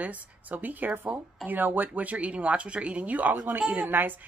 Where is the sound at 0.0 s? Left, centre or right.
Right.